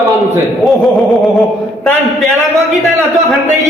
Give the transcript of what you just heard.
જવાનું છે. ઓહો હો હો હો, તાન પેલા કો કીધા તો હંતાઈ.